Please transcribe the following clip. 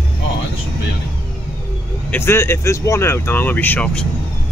Oh, this shouldn't be any. If there's one out, then I'm gonna be shocked.